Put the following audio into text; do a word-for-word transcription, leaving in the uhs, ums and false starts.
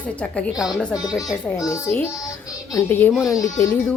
చక్కగా కవర్లో సర్ది పెట్టేసాయి అనేసి. అంటే ఏమోనండి తెలీదు.